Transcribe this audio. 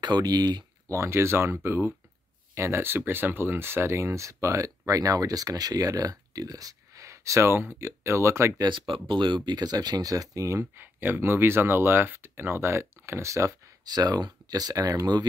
Kodi launches on boot, and that's super simple in settings, but right now we're just going to show you how to do this. So it'll look like this, but blue because I've changed the theme. You have movies on the left and all that kind of stuff. So just enter movie.